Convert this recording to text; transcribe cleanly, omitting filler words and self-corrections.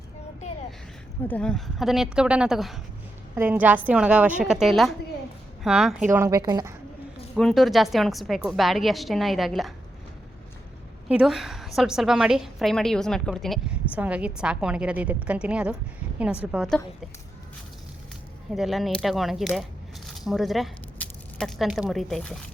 ಹೌದಾ? ಅದನ್ನು ಎತ್ಕೊಬಿಡೋಣ ತಗೋ. ಅದೇನು ಜಾಸ್ತಿ ಒಣಗೋ ಅವಶ್ಯಕತೆ ಇಲ್ಲ. ಹಾಂ, ಇದು ಒಣಗಬೇಕು ಇನ್ನು. ಗುಂಟೂರು ಜಾಸ್ತಿ ಒಣಗಿಸ್ಬೇಕು, ಬ್ಯಾಡಗಿ ಅಷ್ಟೇನ ಇದಾಗಿಲ್ಲ. ಇದು ಸ್ವಲ್ಪ ಸ್ವಲ್ಪ ಮಾಡಿ ಫ್ರೈ ಮಾಡಿ ಯೂಸ್ ಮಾಡ್ಕೊಬಿಡ್ತೀನಿ. ಸೊ ಹಾಗಾಗಿ ಇದು ಸಾಕು ಒಣಗಿರೋದು. ಇದು ಎತ್ಕೊಂತೀನಿ. ಅದು ಇನ್ನೊಂದು ಸ್ವಲ್ಪ ಹೊತ್ತು ಐತೆ. ಇದೆಲ್ಲ ನೀಟಾಗಿ ಒಣಗಿದೆ. ಮುರಿದ್ರೆ ಟಕ್ಕಂತ ಮುರಿತೈತೆ.